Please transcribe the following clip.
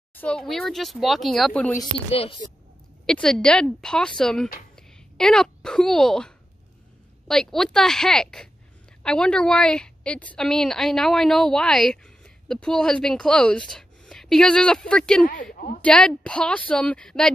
So we were just walking up when we see this. It's a dead possum in a pool. Like, what the heck? I wonder why it's, I mean, now I know why the pool has been closed. Because there's a freaking dead possum that